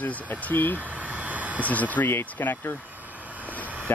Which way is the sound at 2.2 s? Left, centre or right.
Left.